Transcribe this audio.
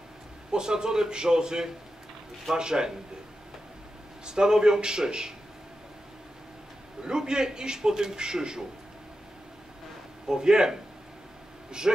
Posadzone brzozy w dwa rzędy stanowią krzyż. Lubię iść po tym krzyżu, bo wiem, że